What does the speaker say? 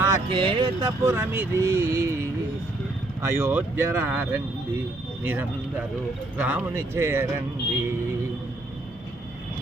సాకేతపురమిది అయోధ్యరారండి, మీరందరూ రాముని చేరండి.